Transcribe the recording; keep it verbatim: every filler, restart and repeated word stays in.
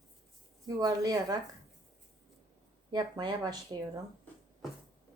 Yuvarlayarak yapmaya başlıyorum.